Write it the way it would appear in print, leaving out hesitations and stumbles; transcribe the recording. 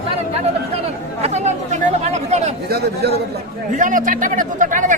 ভিজানো চারটা বেটা দুটো টানবে।